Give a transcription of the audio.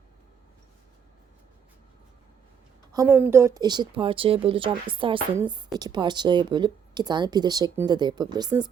Hamurumu 4 eşit parçaya böleceğim. İsterseniz 2 parçaya bölüp 2 tane pide şeklinde de yapabilirsiniz.